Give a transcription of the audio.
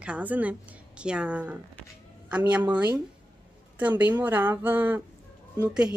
Casa, né? Que a minha mãe também morava no terreno.